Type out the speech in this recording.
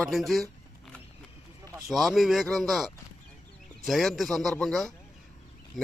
నుంచి స్వామి వివేకానంద జయంతి సందర్భంగా.